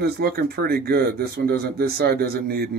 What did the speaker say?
It's looking pretty good. This one doesn't, this side doesn't need